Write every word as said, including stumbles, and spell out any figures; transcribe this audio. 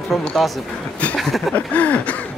From متعصب.